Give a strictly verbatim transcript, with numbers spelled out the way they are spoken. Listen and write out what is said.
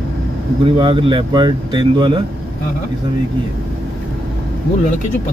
कुकरी बाघ, लेपर्ड, तेंदुआ ना, हाँ हाँ, ये सब एक ही है। वो लड़के जो।